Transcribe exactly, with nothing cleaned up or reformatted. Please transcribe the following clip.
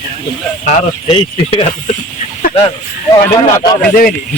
আর এই। দেবেনি।